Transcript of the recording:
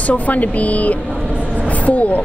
So fun to be fooled.